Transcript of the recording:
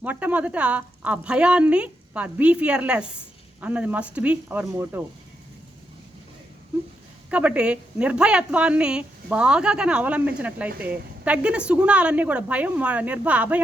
మొట్టమొదట ఆ భయాన్ని, బీ ఫియర్లెస్ అన్నది must be our Moto. కాబట్టి నిర్భయత్వాన్ని బాగా కానీ అవలంబించినట్లయితే తగ్గిన సుగుణాలన్నీ కూడా భయం, అభయం.